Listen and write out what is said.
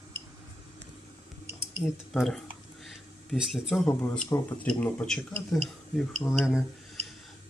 І тепер після цього обов'язково потрібно почекати півхвилини.